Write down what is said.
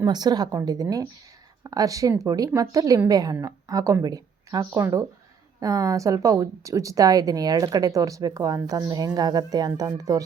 ಮೊಸರು ಹಾಕ್ಕೊಂಡಿದ್ದೀನಿ, ಅರ್ಶಿಣ ಪುಡಿ ಮತ್ತು ಲಿಂಬೆಹಣ್ಣು ಹಾಕ್ಕೊಂಬಿಡಿ. ಹಾಕ್ಕೊಂಡು ಸ್ವಲ್ಪ ಉಜ್ತಾ ಇದ್ದೀನಿ, ಎರಡು ಕಡೆ ತೋರಿಸ್ಬೇಕು ಅಂತಂದು ಹೆಂಗಾಗತ್ತೆ ಅಂತಂದು.